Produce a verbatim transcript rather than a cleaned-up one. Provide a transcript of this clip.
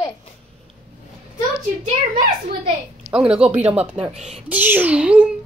Don't you dare mess with it! I'm gonna go beat him up in there.